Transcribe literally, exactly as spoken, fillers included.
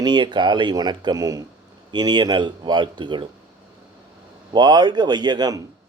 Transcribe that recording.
இனிய காலை வணக்கமும் இனிய நல் வாழ்த்துகளும். வாழ்க வையகம்.